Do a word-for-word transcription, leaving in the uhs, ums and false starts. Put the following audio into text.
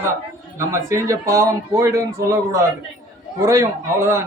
நம்ம செஞ்ச பாவம் போயிடும்னு சொல்லக்கூடாது, குறையும், அவ்வளோதான்.